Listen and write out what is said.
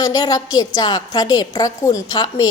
ได้รับเกียรติจากพระเดชพระคุณพระเม